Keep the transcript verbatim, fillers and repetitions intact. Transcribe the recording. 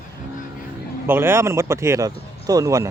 บอกแล้วมันหมดประเทศแล้วโต้นวนน่ะ